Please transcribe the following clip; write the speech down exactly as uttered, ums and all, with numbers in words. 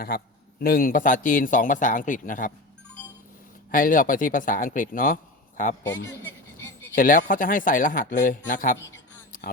นะครับหนึ่งภาษาจีน สอง ภาษาอังกฤษนะครับ ให้เลือกไปที่ภาษาอังกฤษเนาะครับผม เสร็จแล้วเขาจะให้ใส่รหัสเลยนะครับ